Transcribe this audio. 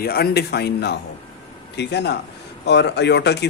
Undefine ना हो, ठीक है ना। और अयोटा की।